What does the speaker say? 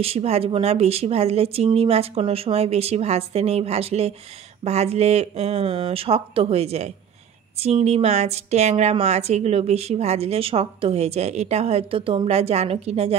বেশি ভাজবো না, বেশি ভাজলে চিংড়ি মাছ কোনো সময় বেশি ভাজতে নেই, ভাজলে শক্ত হয়ে যায়। চিংড়ি মাছ, ট্যাংরা মাছ এগুলো বেশি ভাজলে শক্ত হয়ে যায়। এটা হয়তো তোমরা জানো কি না।